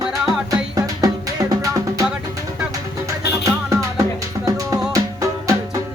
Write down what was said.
టైగరుడని పేరురా, పగటి పూట గుట్టి ప్రజల ప్రాణాలను తీస్తదో. దోమలు.